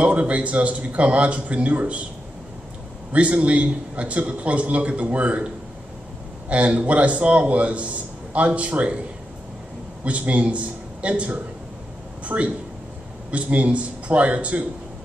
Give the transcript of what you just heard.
Motivates us to become entrepreneurs. Recently, I took a close look at the word, and what I saw was entre, which means enter, pre, which means prior to.